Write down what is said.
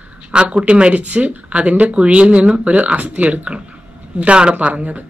ആ കുട്ടി മരിച്ച് അതിന്റെ കുഴിയിൽ നിന്നും ഒരു അസ്ഥി എടുക്കണം. ഇതാണ് പറഞ്ഞത്.